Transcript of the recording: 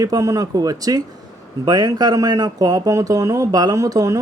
సమీపమునకు వచ్చి భయంకరమైన కోపముతోనూ బలముతోనూ.